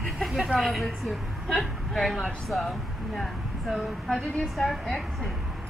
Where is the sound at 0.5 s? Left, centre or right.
Centre.